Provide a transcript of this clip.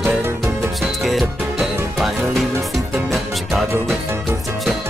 Letter and the sheets get a bit better. Finally received the mail from Chicago, it goes to jail.